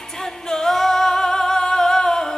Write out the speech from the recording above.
I know.